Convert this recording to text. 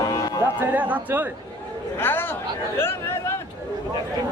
যাচ্ছে রে, যাচ্ছে।